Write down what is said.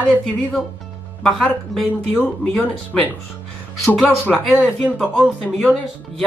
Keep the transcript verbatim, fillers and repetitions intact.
Ha decidido bajar veintiún millones menos. Su cláusula era de ciento once millones, ya.